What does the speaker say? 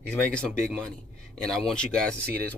He's making some big money. And I want you guys to see this.